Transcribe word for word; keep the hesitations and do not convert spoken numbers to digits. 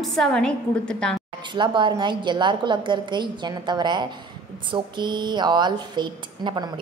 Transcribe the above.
செவனே கொடுத்துட்டாங்க. ஆக்சுவலாக பாருங்கள், எல்லாருக்கும் லக் இருக்குது, என்னை தவிர. It's okay, all fate, என்ன பண்ண முடியும்.